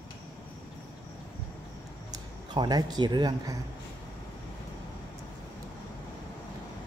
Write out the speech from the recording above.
ขอได้กี่เรื่องคะ